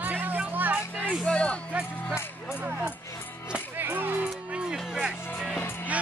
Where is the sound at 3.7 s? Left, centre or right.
Right.